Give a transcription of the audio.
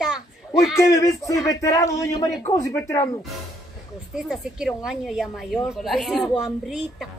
Uy, ¿qué me ves? Soy veterano, doña María. ¿Cómo soy veterano? Porque usted está siquiera un año ya mayor, pues es guambrita.